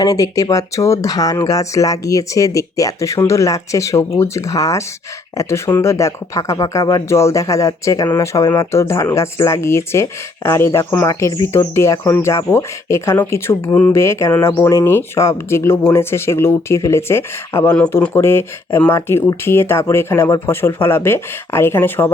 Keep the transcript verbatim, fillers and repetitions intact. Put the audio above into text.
এখানে দেখতে পাচ্ছ ধান গাছ লাগিয়েছে, দেখতে এত সুন্দর লাগছে, সবুজ ঘাস এত সুন্দর। দেখো ফাঁকা ফাঁকা আবার জল দেখা যাচ্ছে, কেননা সবেমাত্র ধান গাছ লাগিয়েছে। আর এ দেখো মাঠের ভিতর দিয়ে এখন যাব, এখানেও কিছু বুনবে, কেননা বনেনি, সব যেগুলো বুনেছে সেগুলো উঠিয়ে ফেলেছে, আবার নতুন করে মাটি উঠিয়ে তারপরে এখানে আবার ফসল ফলাবে। আর এখানে সবাই।